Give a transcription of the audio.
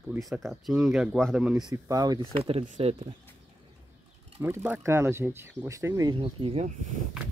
Polícia Caatinga, Guarda Municipal, etc, etc. Muito bacana, gente. Gostei mesmo aqui, viu?